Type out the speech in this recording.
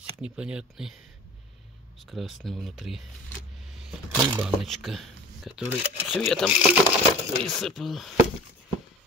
Непонятный, с красным внутри. И баночка, которой все я там высыпал.